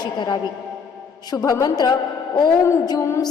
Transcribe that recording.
करावी. शुभमंत्र ओम जुम.